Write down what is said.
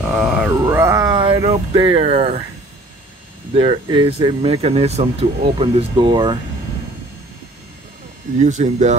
Right up there, there is a mechanism to open this door using the